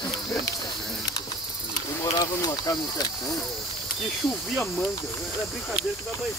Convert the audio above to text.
Eu morava numa casa no sertão que chovia manga. Era brincadeira que da mãe.